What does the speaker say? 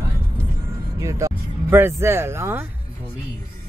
You don't. Brazil, huh? Belize.